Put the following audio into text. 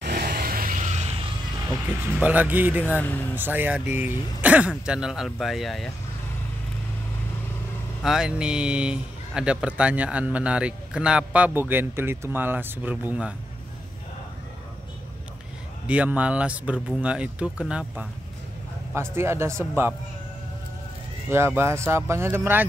Oke, jumpa lagi dengan saya di channel Albaya ya. Ini ada pertanyaan menarik. Kenapa bougainville itu malas berbunga? Dia malas berbunga itu kenapa? Pasti ada sebab. Ya, bahasa apanya dia.